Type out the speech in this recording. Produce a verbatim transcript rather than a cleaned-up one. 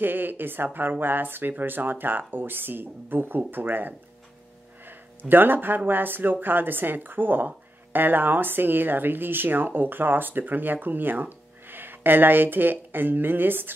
Et sa paroisse représenta aussi beaucoup pour elle. Dans la paroisse locale de Sainte-Croix, elle a enseigné la religion aux classes de première communion. Elle a été une ministre.